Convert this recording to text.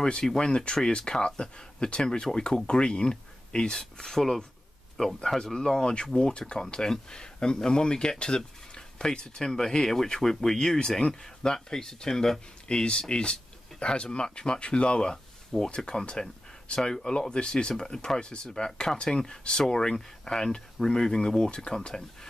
Obviously, when the tree is cut, the timber is what we call green, is full of, well, has a large water content, and when we get to the piece of timber here, which we're using, that piece of timber has a much, much lower water content. So a lot of this is about, the process is about cutting, sawing and removing the water content.